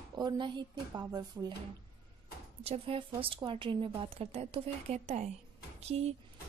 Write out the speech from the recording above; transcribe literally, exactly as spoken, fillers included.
और ना ही इतनी पावरफुल है। जब वह फर्स्ट क्वार्ट्रेन में बात करता है तो वह कहता है कि।